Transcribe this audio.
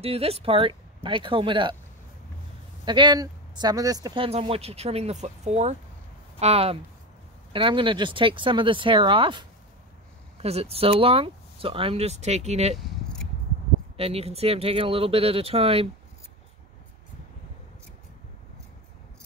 Do this part, I comb it up. Again, some of this depends on what you're trimming the foot for. And I'm going to just take some of this hair off because it's so long. So I'm just taking it, and you can see I'm taking a little bit at a time.